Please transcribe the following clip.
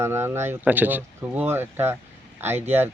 জানা নাই। আচ্ছা। তবুও একটা আইডিয়া।